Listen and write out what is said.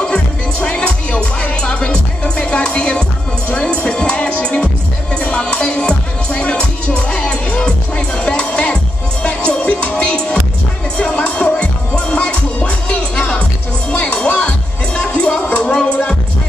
Been trained to be a wife. I've been trained to make ideas turn from dreams to cash. And if you stepping in my face, I've been trained to beat your ass. Been trained to back back, respect your 50 feet. Been trained to tell my story on one mic with one beat. And a bitch will swing wide and knock you off the road. I've been trained.